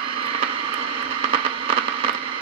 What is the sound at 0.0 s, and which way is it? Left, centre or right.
Vehicle, right.